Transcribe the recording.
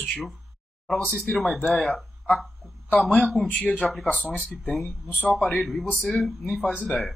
Para vocês terem uma ideia, a tamanha quantia de aplicações que tem no seu aparelho e você nem faz ideia.